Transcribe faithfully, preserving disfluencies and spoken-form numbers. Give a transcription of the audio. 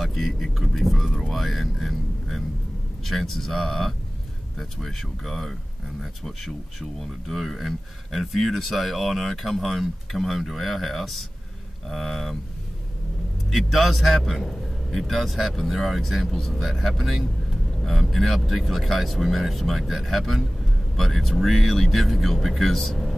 Lucky, it could be further away, and, and, and chances are that's where she'll go, and that's what she'll she'll want to do. And and for you to say, oh no, come home, come home to our house, um, it does happen. It does happen. There are examples of that happening. Um, in our particular case, we managed to make that happen, but it's really difficult because